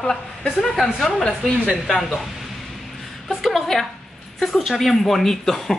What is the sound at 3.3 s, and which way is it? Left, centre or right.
Speech, centre.